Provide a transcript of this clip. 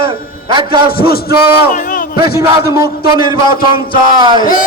একটা সুষ্ঠু বেশিরভাগ মুক্ত নির্বাচন চাই।